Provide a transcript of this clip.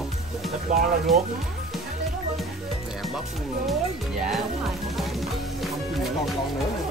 Thịt bò là ruột. Nè bóc luôn. Dạ. Còn nữa.